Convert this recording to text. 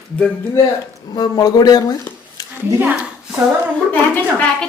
ഇതെന്തിന്റെ മുളക് പൊടിയായിരുന്നു? സാധാ നമ്മൾ പാക്കറ്റ്.